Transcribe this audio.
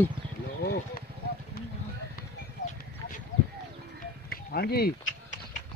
ہاں جی۔